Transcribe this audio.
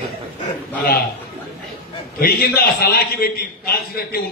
మన పొయ్యి కింద సలాకి పెట్టి కాల్చినట్టే.